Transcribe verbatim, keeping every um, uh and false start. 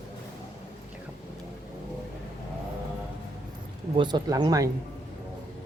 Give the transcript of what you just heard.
ครับ อุโบสถหลังใหม่